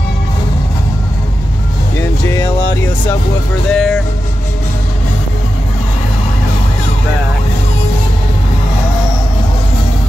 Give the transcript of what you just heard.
Again, JL Audio subwoofer there. Back.